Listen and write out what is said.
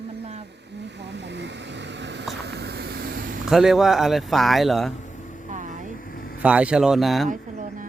มันมาอันนี้พร้อมแบบนี้ เขาเรียกว่าอะไรฝายเหรอ ฝาย ฝายชะลอน้ำ ฝายชะลอน้